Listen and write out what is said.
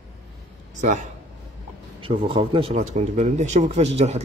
صح. شوفوا خوتنا، ان شاء الله تكون تبان مليح. شوفوا كيفاش جرحت.